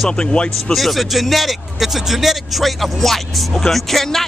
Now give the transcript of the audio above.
Something white specific. It's a genetic trait of whites. Okay. You cannot